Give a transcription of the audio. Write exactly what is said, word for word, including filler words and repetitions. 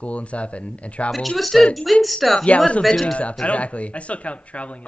School and stuff and, and travel. But you were still doing stuff. You Yeah, I was still doing stuff, I don't, exactly. I still count traveling.